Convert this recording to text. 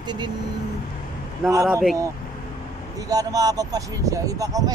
Intindihin Ng Arabic. Mo, hindi ka na makapagpasensya. Iba ka.